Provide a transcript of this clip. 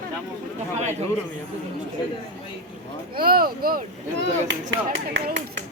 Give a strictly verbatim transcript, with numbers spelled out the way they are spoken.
ও good.